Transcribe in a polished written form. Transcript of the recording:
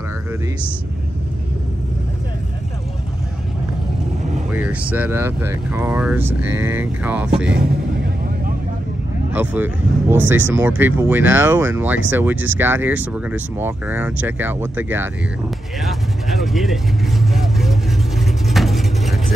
Our hoodies. We are set up at Cars and Coffee. Hopefully we'll see some more people we know, and like I said, we just got here, so we're gonna do some walking around and check out what they got here. Yeah, that'll get it. That's